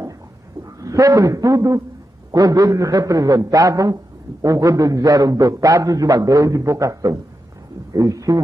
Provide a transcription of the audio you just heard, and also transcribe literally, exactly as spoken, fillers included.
Sobretudo quando eles representavam ou quando eles eram dotados de uma grande vocação. Eles tinham